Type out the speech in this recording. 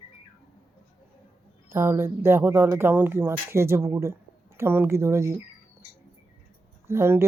তাহলে দেখো তাহলে কেমন কী মাছ খেয়েছে পুকুরে, কেমন কী ধরেছি। লাইনটি।